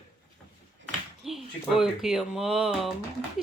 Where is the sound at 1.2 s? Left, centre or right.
Centre.